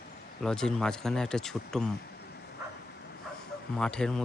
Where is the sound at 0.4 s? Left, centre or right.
Centre.